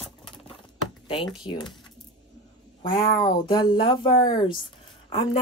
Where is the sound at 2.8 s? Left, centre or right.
Left.